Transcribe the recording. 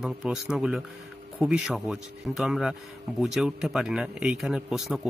এবং প্রশ্নগুলো খুবই সহজ, কিন্তু আমরা বুঝে উঠতে পারি না এইখানে প্রশ্ন।